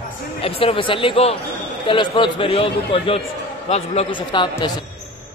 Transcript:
Επιστρέφουμε σε λίγο. Τέλος πρώτης περίοδου, Κογιότς Βάζουν Μπλόκους 7-4.